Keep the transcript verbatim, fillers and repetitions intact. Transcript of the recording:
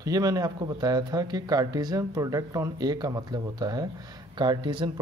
तो ये मैंने आपको बताया था कि Cartesian product on ए का मतलब होता है कार्टेशियन।